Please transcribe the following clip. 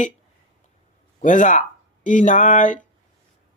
ကွင်းစဤ၌